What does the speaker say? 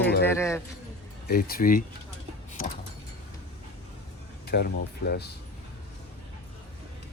Şeyler hep. Etui. Thermoflask.